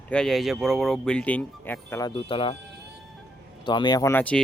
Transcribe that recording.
ঠিক আছে, এই যে বড় বড় বিল্ডিং, একতলা দুতলা। তো আমি এখন আছি।